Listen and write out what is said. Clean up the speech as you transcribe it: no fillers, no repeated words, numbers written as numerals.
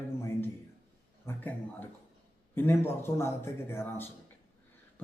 Mind ചെയ്യുക, അതൊക്കെ അങ്ങ് മാറിക്കും. പിന്നെയും പുറത്തുനിന്ന് അകത്തേക്ക് കയറാൻ ശ്രമിക്കും.